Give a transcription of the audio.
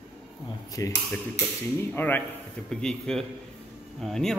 Okey, kita tutup sini. Alright, kita pergi ke ni.